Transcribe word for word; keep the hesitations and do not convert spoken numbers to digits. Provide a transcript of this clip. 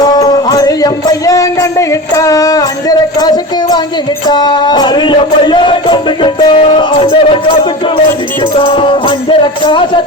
அரியம் பையன் கண்டுகிட்டா அஞ்சரை காசுக்கு வாங்கிக்கிட்டா. அரிய பையன் கண்டுகிட்டா அஞ்சரை காசுக்கு வாங்கிக்கிட்டா. அஞ்சரை காசை.